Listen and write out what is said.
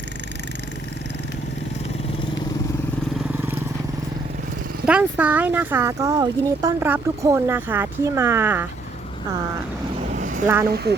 ด้านซ้ายนะคะก็ยินดีต้อนรับทุกคนนะคะที่มา ลานองค์ปู่